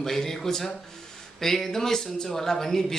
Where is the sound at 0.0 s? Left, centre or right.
Centre.